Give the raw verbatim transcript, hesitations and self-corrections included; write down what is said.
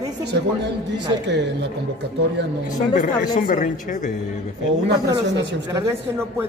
Según él dice que en la convocatoria no... Es un, berr- es un berrinche de, de O una presión Pues no lo sé. La hacia ustedes. verdad es que no puedo.